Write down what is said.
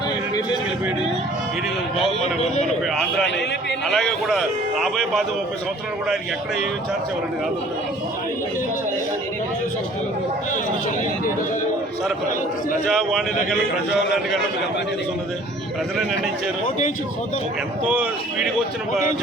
తీసుకెళ్ళిపోయాడు ఇది మన ఆంధ్రాని. అలాగే కూడా రాబోయే 25-30 సంవత్సరాలు కూడా ఆయనకి ఎక్కడ ఏ ఛాన్స్ ఇవ్వరండి ఆంధ్రప్రదేశ్. సార్, ప్రజావాణి దగ్గర, ప్రజావాణి దగ్గర మీకు అందరికీ తెలుసున్నది, ప్రజలే నిర్ణయించారు. ఎంతో స్పీడ్గా వచ్చిన.